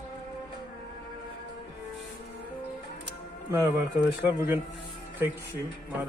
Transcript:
Merhaba arkadaşlar. Bugün tek kişiyim.